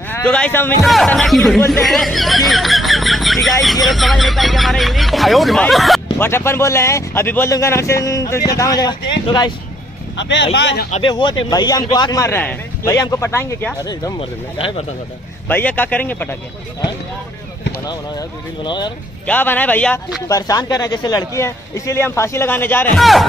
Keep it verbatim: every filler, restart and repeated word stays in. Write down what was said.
तो गाइस हम इतना खतरनाक इंग्लिश बोलते हैं कि, कि गाइस ये लोग समझ नहीं पाएंगे हमारा इंग्लिश। व्हाट्सएप बोल रहे हैं, अभी बोल दूंगा ना तो इसका काम हो जाएगा। तो गाइस अबे अबे वो भैया हमको आँख मार रहे हैं, भैया हमको पटाएंगे क्या? अरे एकदम मार देंगे, क्या परेशान करता है भैया, क्या करेंगे पटाखे? बनाओ बनाओ यार, रील बनाओ यार। क्या बनाए भैया, परेशान कर रहे हैं जैसे लड़की है, इसीलिए हम फांसी लगाने जा रहे हैं।